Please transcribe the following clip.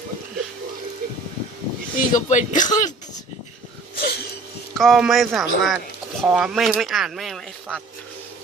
นี่ก็เป็นก้อน ก็ไม่สามารถพอแม่งไม่อ่านแม่งไอ้สัตว์